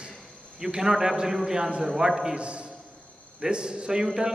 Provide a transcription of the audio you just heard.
You cannot absolutely answer what is this, so you tell